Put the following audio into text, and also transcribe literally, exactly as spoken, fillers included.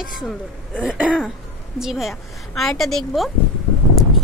সুন্দর। জি ভাইয়া, আর একটা দেখবো।